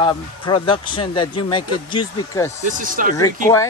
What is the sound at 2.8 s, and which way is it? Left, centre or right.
Speech, right.